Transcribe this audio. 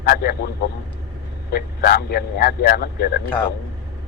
หาเทียบุญผมเฮ็ด3 เดือนนี่หาเทียมันเกิดอานิสงส์